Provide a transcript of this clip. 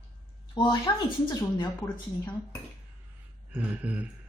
와, 향이 진짜 좋은데요, 포르치니 향.